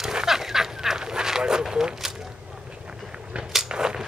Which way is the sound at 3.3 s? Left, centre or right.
Right.